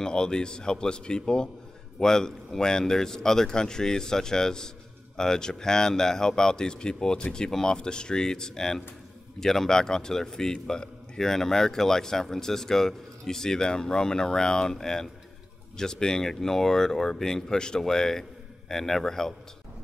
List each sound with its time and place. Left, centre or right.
0.0 s a man's voice: centre